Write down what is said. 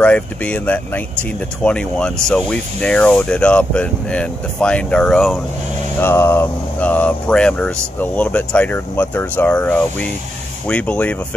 To be in that 19 to 21, so we've narrowed it up and defined our own parameters a little bit tighter than what theirs are. We believe a